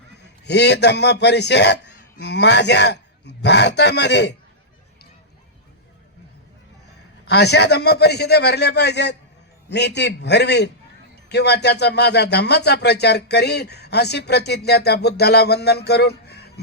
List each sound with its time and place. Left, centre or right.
0.2 s a man's voice: left
7.3 s speech: left